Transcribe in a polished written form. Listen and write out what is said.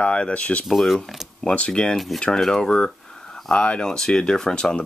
That's just blue. Once again, you turn it over. I don't see a difference on the